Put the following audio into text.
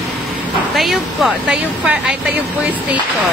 Tayug po. Tayug Police Station.